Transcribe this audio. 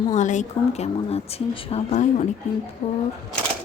আলাইকুম, কেমন আছেন সবাই? অনেকদিন পর।